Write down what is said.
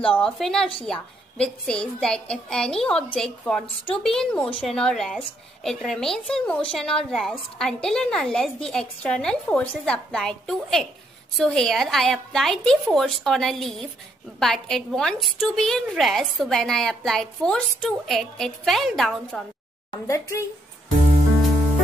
Law of inertia, which says that if any object wants to be in motion or rest, it remains in motion or rest until and unless the external force is applied to it. So here I applied the force on a leaf, but it wants to be in rest. So when I applied force to it, it fell down from the tree.